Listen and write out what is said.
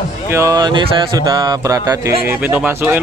Yo, ini saya sudah berada di pintu masuk.